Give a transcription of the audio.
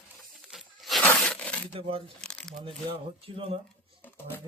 দিতে পার মানে দেওয়া হচ্ছিল না।